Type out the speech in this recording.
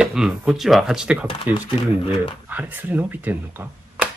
うん、こっちは8で確定してるんで、あれ、それ伸びてんのか？